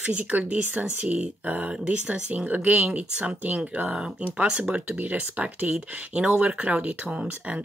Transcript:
Physical distancing, again, it's something impossible to be respected in overcrowded homes and